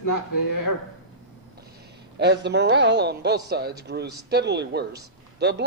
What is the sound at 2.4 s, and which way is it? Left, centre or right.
A woman's voice, right.